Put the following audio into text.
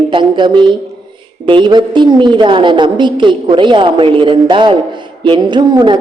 தங்கமே, தெய்வத்தின் மீதான நம்பிக்கை குறையாமல் இருந்தால் என்றும் உனக்கு.